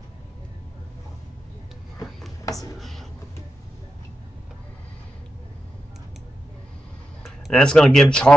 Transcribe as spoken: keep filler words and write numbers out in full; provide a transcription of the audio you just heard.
And that's gonna give Charles.